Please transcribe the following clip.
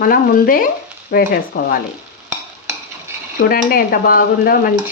మనం ముందే వేసేసుకోవాలి. చూడండి ఎంత బాగుందో, మంచి.